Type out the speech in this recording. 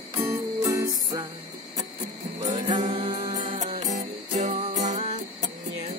Kuasa menahan gejolaknya.